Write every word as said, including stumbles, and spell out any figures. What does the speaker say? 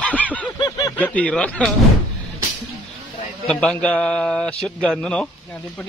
Gatira ka. Samtang ga shotgun, no?